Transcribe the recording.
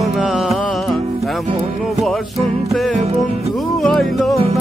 না, এমন বসন্তে বন্ধু আইল না।